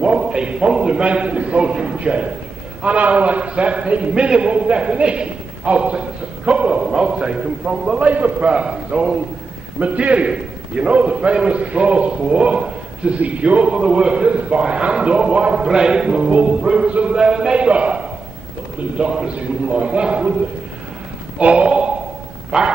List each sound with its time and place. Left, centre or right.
0.0 s a man's voice: right
6.8 s a man's voice: right
8.0 s a man's voice: right
8.5 s a man's voice: right
9.8 s a man's voice: right
13.2 s a man's voice: right
21.4 s a man's voice: right